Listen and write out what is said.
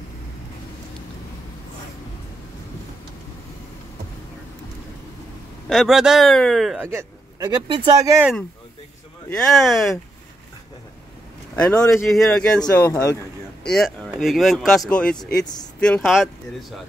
Hey brother, I get pizza again. Oh, thank you so much. Yeah. I noticed you here again, so yeah, we went Costco. It's still hot. It is hot.